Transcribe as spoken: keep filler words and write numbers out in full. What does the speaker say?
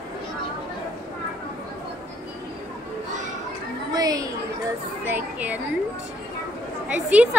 Wait a second. I see.